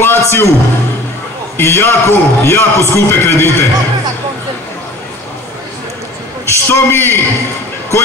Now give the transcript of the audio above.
Inflaciju i jako, jako skupe kredite. Što mi koji